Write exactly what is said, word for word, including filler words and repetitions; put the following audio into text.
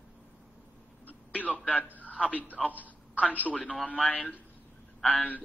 build up that habit of controlling our mind and.